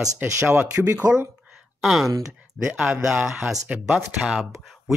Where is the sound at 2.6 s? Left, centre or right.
Centre.